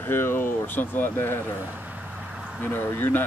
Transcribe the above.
Hill or something like that, or you know, you're not.